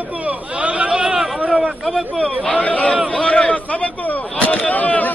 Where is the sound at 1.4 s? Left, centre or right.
Right.